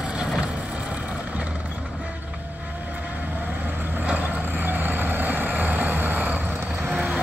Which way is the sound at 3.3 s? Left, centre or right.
Right.